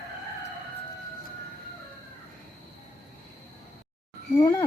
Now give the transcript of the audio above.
மூணாவது.